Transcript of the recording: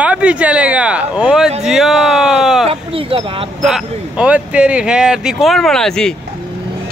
भी चलेगा। ओ जियो। चपली कबाब, चपली। ओ तेरी खैर दी, कौन बना सी?